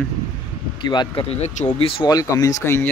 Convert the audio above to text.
की बात कर लेते हैं, 24 वॉल कमिंस का इंजन।